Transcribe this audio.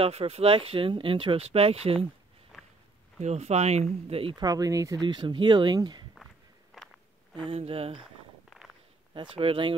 Self-reflection, introspection, you'll find that you probably need to do some healing. And that's where language.